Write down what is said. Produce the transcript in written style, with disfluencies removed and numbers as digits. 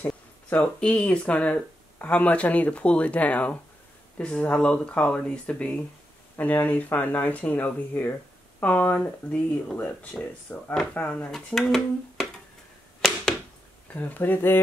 So E is gonna, how much I need to pull it down. This is how low the collar needs to be. And then I need to find 19 over here on the left chest. So I found 19. Gonna put it there.